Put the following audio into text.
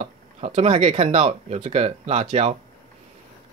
好，这边还可以看到有这个辣椒。